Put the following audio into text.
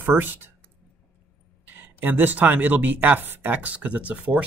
First. And this time it'll be Fx because it's a force.